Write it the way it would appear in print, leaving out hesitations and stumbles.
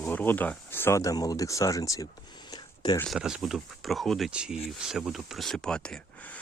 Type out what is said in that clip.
Города, сада, молодих саджанців. Теж зараз буду проходити і все буду присипати.